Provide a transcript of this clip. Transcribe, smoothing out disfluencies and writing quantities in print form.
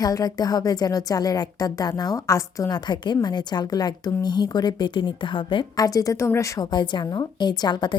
খেয়াল রাখতে হবে যেন চালের একটা দানাও আস্ত না থাকে, মানে চালগুলো একদম মিহি করে বেটে নিতে হবে। আর যেটা তোমরা সবাই জানো, এই চাল পাতা।